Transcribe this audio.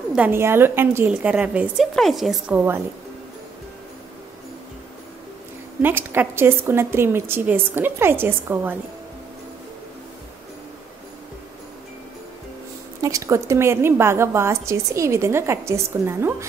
ధనియాలు అండ్ జీలకర్ర వేసి ఫ్రై చేసుకోవాలి. నెక్స్ట్ కట్ చేసుకున్న 3 మిర్చి వేసుకుని ఫ్రై చేసుకోవాలి. నెక్స్ట్ కొత్తిమీరని బాగా వాష్ చేసి ఈ విధంగా కట్ చేసుకున్నాను.